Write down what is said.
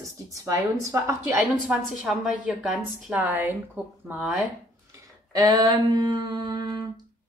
Ist die 22. Ach, die 21 haben wir hier ganz klein. Guckt mal.